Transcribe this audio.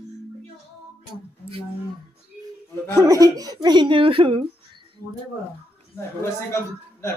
Mei nu.